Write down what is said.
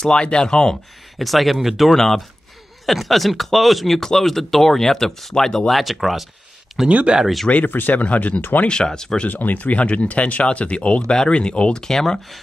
Slide that home. It's like having a doorknob that doesn't close when you close the door and you have to slide the latch across. The new battery is rated for 720 shots versus only 310 shots of the old battery in the old camera.